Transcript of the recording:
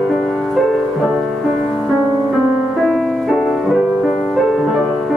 (no speech)